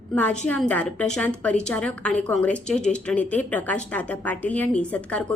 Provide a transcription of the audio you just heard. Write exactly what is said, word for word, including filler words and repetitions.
माजी आमदार प्रशांत परिचारक आणि काँग्रेसचे ज्येष्ठ नेते प्रकाश तात्या पाटील यांनी सत्कार करून.